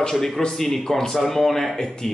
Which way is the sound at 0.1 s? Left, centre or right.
Centre.